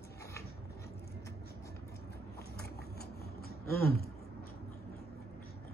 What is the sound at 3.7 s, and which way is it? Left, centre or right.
Speech, left.